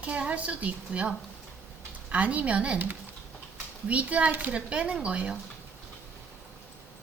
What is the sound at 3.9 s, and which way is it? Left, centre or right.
Speech, right.